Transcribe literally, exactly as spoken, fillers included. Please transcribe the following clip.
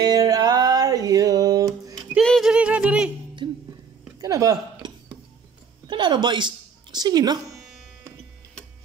Where are you? Diri, diri, diri, diri. Kana ba? Kana na ba is... Sige na.